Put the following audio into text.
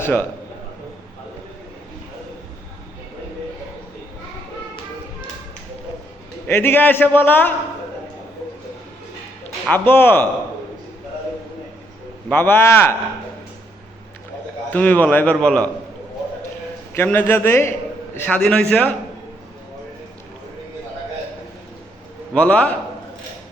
আসো। এদিকে এসে বলো। আব্বু, বাবা, তুমি বলো, এবার বলো কেমনে যাতে স্বাধীন হয়েছে বলো।